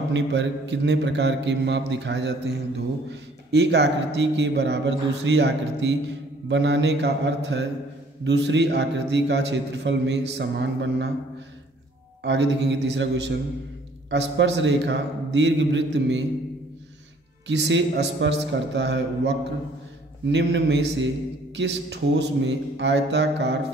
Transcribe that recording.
मापनी पर कितने प्रकार के माप दिखाए जाते हैं? दो। एक आकृति के बराबर दूसरी आकृति बनाने का अर्थ है दूसरी आकृति का क्षेत्रफल में समान बनना। आगे देखेंगे तीसरा क्वेश्चन, स्पर्श रेखा दीर्घवृत्त में किसे स्पर्श करता है? वक्र। निम्न में से किस ठोस में आयताकार